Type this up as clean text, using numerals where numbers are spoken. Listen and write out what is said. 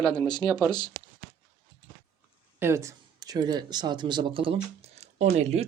Değerlendirmesini yaparız. Evet. Şöyle saatimize bakalım. 10.53.